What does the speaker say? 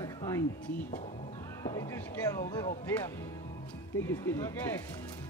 Kind teat. They just get a little dim. They just get a little Okay.